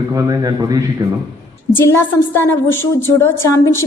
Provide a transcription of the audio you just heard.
എടുക്കുമെന്ന് ഞാൻ പ്രതീക്ഷിക്കുന്നു. ജില്ലാ, സംസ്ഥാന wushu, judo championship.